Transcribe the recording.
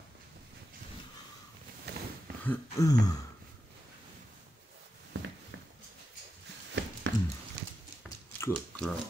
Good girl.